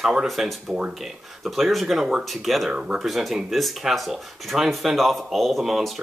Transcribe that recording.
Tower defense board game. The players are going to work together, representing this castle, to try and fend off all the monsters.